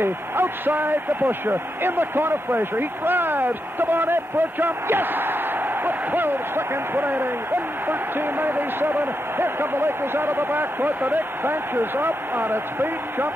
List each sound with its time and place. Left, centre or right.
0.0 s speech: right